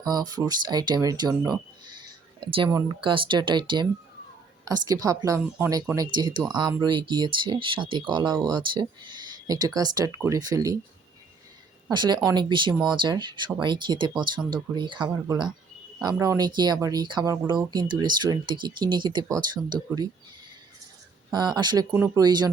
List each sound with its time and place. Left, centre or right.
0.0 s speech: centre
2.6 s speech: centre
11.9 s speech: centre
21.3 s speech: centre